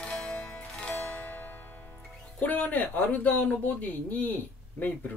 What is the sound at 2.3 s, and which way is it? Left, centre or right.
Speech, left.